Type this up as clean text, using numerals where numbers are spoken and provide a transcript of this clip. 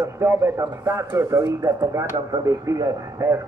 Wrześniowe tam stacje, to idę, pogadam sobie chwilę z